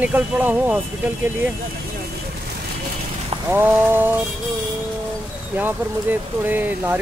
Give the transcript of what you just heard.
निकल पड़ा हूँ हॉस्पिटल के लिए और यहाँ पर मुझे थोड़े नारियल।